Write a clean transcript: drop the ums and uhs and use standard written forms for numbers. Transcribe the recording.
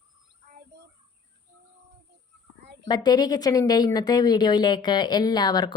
ബത്തേരി കിച്ചണിന്റെ ഇന്നത്തെ വീഡിയോയിലേക്ക് എല്ലാവർക്കും.